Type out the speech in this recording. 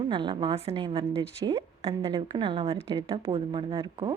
நல்லா வாசனை வந்துடுச்சு. அந்தளவுக்கு நல்லா வறுத்தெடுத்தால் போதுமானதாக இருக்கும்.